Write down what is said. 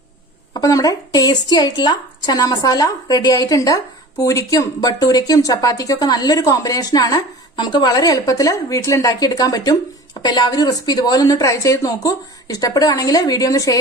അപ്പൊ നമ്മുടെ ടേസ്റ്റി ആയിട്ടുള്ള ചന മസാല റെഡി ആയിട്ടുണ്ട്. പൂരിക്കും ബട്ടൂരയ്ക്കും ചപ്പാത്തിക്കും ഒക്കെ നല്ലൊരു കോമ്പിനേഷനാണ്. നമുക്ക് വളരെ എളുപ്പത്തിൽ വീട്ടിലുണ്ടാക്കിയെടുക്കാൻ പറ്റും. അപ്പൊ എല്ലാവരും റെസിപ്പി ഇതുപോലെ ഒന്ന് ട്രൈ ചെയ്ത് നോക്കൂ. ഇഷ്ടപ്പെടുകയാണെങ്കിൽ വീഡിയോ ഒന്ന് ഷെയർ